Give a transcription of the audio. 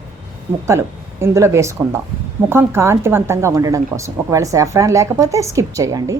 ముక్కలు ఇందులో వేసుకుందాం, ముఖం కాంతివంతంగా ఉండడం కోసం. ఒకవేళ సాఫ్రాన్ లేకపోతే స్కిప్ చేయండి.